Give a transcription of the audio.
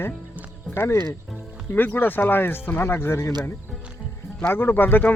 కానీ మీకు కూడా సలహా ఇస్తున్నా, నాకు జరిగిందని. నాకు కూడా బద్ధకం.